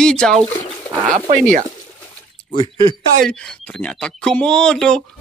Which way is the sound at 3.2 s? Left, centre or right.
Centre.